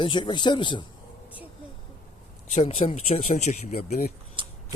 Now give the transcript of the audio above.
Beni çekmek ister misin? Çekmek. Sen çekim yap beni.